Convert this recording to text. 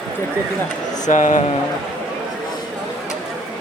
Sa.